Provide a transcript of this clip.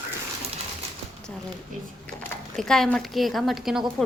चालेल. ते काय मटकी आहे का? मटकी नको फोडू.